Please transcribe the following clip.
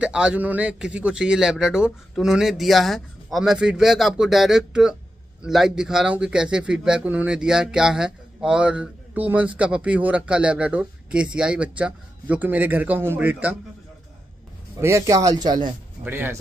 आज उन्होंने किसी को चाहिए लैब्राडोर तो उन्होंने दिया है और मैं फीडबैक आपको डायरेक्ट लाइव दिखा रहा हूँ कि कैसे फीडबैक उन्होंने दिया है, क्या है। और 2 मंथ्स का पपी हो रखा लैब्राडोर KCI बच्चा, जो कि मेरे घर का होम ब्रीड था। भैया क्या हाल चाल है? बढ़िया है।